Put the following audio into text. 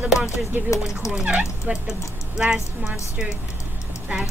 The monsters give you one coin, but the last monster that